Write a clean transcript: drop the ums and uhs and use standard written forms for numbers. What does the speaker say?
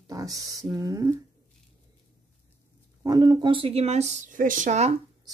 Tá assim. Quando não conseguir mais fechar,